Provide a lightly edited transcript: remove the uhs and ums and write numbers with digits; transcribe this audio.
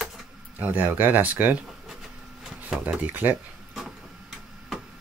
Oh, there we go, that's good. Felt that declip.